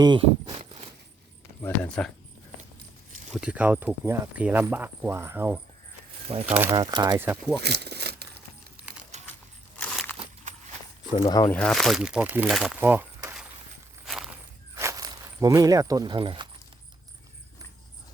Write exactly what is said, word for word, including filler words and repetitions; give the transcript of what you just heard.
ว่าซั่นซะ ผู้ที่เขาทุกข์ยากที่ลำบากกว่าเฮา ไว้เขาหาขายซะพวก ส่วนว่าเฮานี่หาพออยู่พอกินแล้วก็พอ บ่มีแล้วต้นทางนั้น